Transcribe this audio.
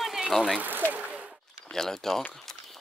Morning. Yellow dog.